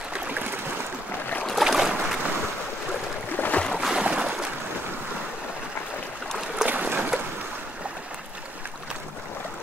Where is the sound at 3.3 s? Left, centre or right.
Left.